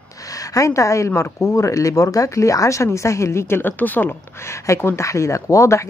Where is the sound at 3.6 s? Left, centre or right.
Left.